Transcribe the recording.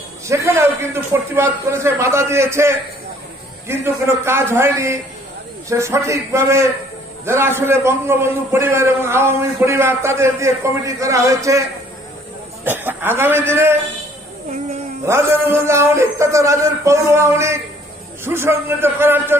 সেখানেও কিন্তু প্রতিবাদ করেছে, বাধা দিয়েছে, কিন্তু কোনো কাজ হয়নি। সে সঠিকভাবে যারা আসলে বঙ্গবন্ধু পরিবার এবং আওয়ামী পরিবার তাদের দিয়ে কমিটি করা হয়েছে। আগামী দিনে রাজৈর আওয়ামী লীগ তথা রাজৈর পৌর আওয়ামী লীগ সুসংগঠিত করার জন্য।